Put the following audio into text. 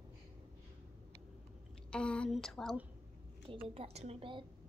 And, well, they did that to my bed.